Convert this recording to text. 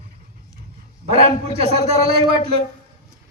बऱ्हाणपूरच्या सरदारालाही वाटलं.